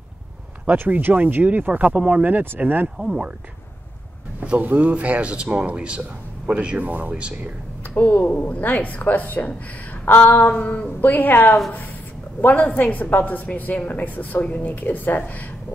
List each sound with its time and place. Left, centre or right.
0.7 s speech: right
4.4 s speech: right
7.2 s speech: right
7.8 s speech: left
10.0 s a sound: left
10.3 s speech: left